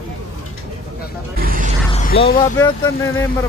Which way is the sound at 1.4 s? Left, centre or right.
Right.